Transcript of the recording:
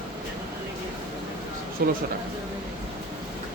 1600 টাকা।